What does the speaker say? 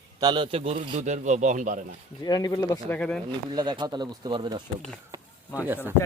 তাহলে হচ্ছে গরুর দুধের বহন বাড়ে না। জি, এটা নিপিলটা দর্শক দেখা দেন। নিপিলটা দেখাও, তাহলে বুঝতে পারবে দর্শক। ঠিক আছে।